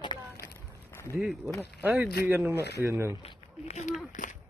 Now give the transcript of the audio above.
Di, wala. Ay, di, ano, yun yun. Dito nga.